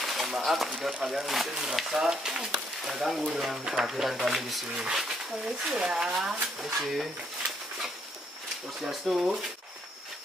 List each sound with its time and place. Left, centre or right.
0.0 s a sound: centre
0.4 s speech: centre
5.4 s speech: right
6.8 s speech: centre
8.8 s speech: centre